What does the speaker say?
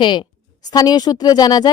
স্থানীয় সূত্রে জানা যায়,